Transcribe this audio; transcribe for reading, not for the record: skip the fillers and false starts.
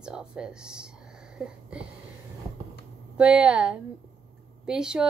Office. But yeah, be sure.